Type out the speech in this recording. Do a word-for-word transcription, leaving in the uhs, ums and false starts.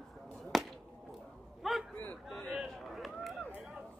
Good.